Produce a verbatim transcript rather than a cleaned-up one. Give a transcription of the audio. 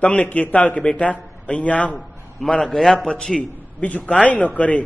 તમને કહેતા હોય કે બેટા, અહીંયા આવો, મારા ગયા પછી બીજું કાંઈ ન કરે.